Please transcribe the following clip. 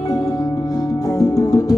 还有。